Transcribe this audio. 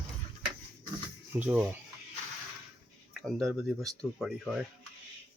જો, અંદર બધી વસ્તુ પડી હોય.